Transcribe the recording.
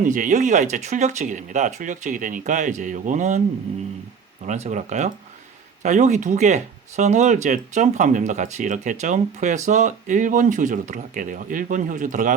이제 여기가 이제 출력측이 됩니다. 출력측이 되니까 이제 요거는 노란색으로 할까요? 자, 여기 두 개 선을 이제 점프하면 됩니다. 같이 이렇게 점프해서 1번 휴즈로 들어가게 돼요. 1번 휴즈 들어가.